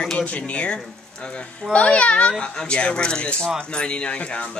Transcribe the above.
Engineer. Okay. Oh yeah. I'm still running this 99 combo.